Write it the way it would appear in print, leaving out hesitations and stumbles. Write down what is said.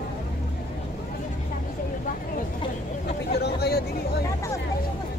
Picture ako kayo, dili, oy.